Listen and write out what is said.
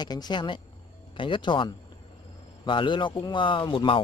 Cánh sen ấy, cánh rất tròn và lưỡi nó cũng một màu.